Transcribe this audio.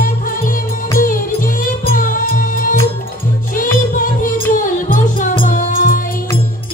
দেখালে মোদের যে পথ, সেই পথে চলবো সবাই।